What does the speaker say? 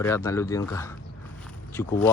Порядна людинка. Тюкував.